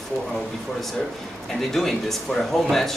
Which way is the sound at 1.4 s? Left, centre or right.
Centre.